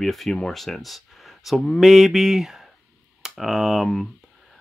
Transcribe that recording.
A few more cents. So maybe.